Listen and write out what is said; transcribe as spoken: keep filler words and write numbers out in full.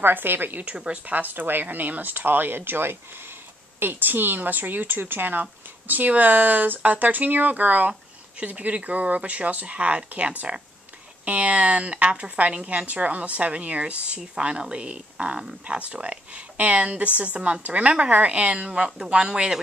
Our favorite YouTubers passed away. Her name was Talia Joy eighteen was her YouTube channel. She was a thirteen-year-old girl. She was a beauty guru, but she also had cancer. And after fighting cancer almost seven years, she finally um, passed away. And this is the month to remember her. And the one way that we